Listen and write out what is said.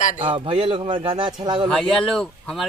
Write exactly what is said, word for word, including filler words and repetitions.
आ, भैया लोग हमारा गाना अच्छा लागल। भैया लोग हमारे।